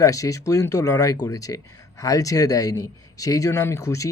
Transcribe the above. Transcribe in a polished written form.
শেষ পর্যন্ত লড়াই করেছে, হাল ছেড়ে দেয়নি, সেই জন্য আমি খুশি।